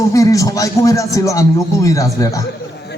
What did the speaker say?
ফিরি সবাই কবিরাজ ছিল, আমিও কবিরাজ বেটা।